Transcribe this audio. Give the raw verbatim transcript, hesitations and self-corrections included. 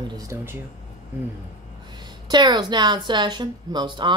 It is, don't you? Mm. Tarot's now in session. Most